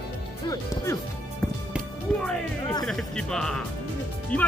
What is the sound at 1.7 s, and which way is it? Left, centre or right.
Music, centre.